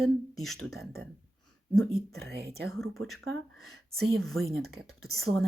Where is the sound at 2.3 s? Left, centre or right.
Right.